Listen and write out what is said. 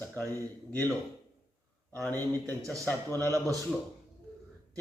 सकाळी गेलो आणि मी त्यांच्या सात्वनाला बसलो.